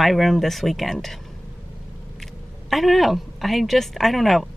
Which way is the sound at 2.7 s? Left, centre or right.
Centre.